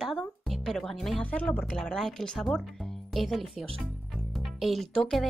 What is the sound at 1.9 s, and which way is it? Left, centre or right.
Speech, centre.